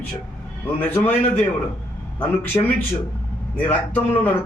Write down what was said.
నువ్వు నిజమైన దేవుడు, నన్ను క్షమించు, నీ రక్తంలో నన్ను.